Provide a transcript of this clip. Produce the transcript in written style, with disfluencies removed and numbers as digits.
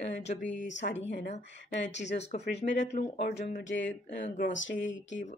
जो भी सारी है ना चीज़ें उसको फ्रिज में रख लूँ और जो मुझे ग्रॉसरी की।